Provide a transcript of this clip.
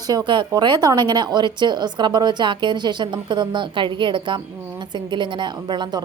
ഒക്കെ കുറേ തവണ ഇങ്ങനെ ഉരച്ച് സ്ക്രബ്ബർ വെച്ച് ആക്കിയതിന് ശേഷം നമുക്കിതൊന്ന് കഴുകിയെടുക്കാം. സിങ്കിലിങ്ങനെ വെള്ളം തുറന്ന്.